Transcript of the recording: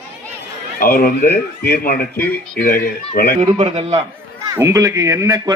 அவர் வந்து தீர்மானிச்சு இதை விரும்புறதெல்லாம் உங்களுக்கு என்ன.